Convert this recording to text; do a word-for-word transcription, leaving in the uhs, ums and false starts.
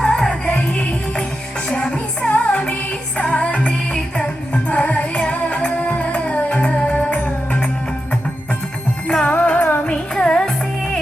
ശമിസാമി സാധിതം മയാ. നാമിഹ.